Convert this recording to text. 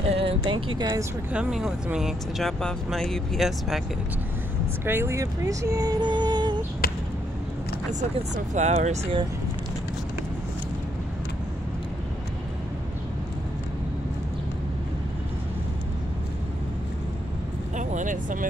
And thank you guys for coming with me to drop off my UPS package. It's greatly appreciated. Let's look at some flowers here. I wanted some of